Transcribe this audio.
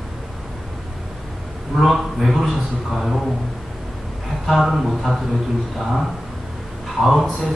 물론 왜 그러셨을까요? 해탈은 못하더라도 일단 다음 세.